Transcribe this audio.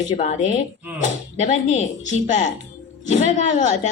ဖြစ်ပါတယ်။နံပါတ်2ဂျီပတ်ဂျီပတ်ကတော့အတ